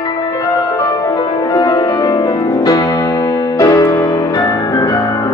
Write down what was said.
(no speech)